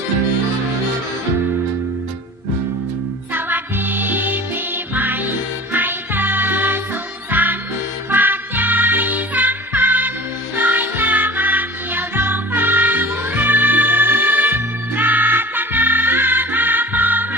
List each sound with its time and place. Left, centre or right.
3.3 s music: right